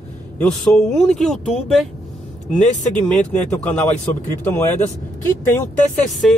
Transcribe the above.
Eu sou o único youtuber nesse segmento, né, tem um canal aí sobre criptomoedas, que tem o TCC.